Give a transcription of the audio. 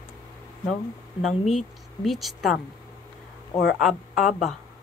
No? Ng Michtam or Abba.